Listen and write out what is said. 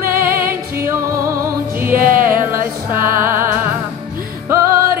Onde ela está. Por